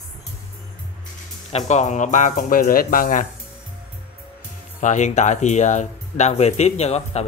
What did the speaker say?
Em còn 3 con BRS 3000 và hiện tại thì đang về tiếp nha các bác. Tại